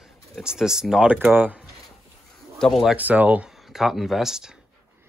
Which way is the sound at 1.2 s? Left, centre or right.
Centre.